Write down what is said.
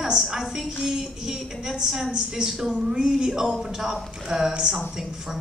Yes, I think he in that sense, this film really opened up something for